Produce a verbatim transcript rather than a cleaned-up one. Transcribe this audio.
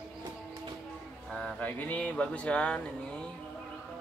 Nah, kayak gini bagus kan ini.